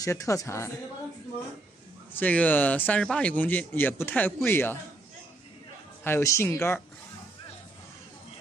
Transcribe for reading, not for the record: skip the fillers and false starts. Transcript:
些特产，这个38一公斤也不太贵呀。还有杏干儿。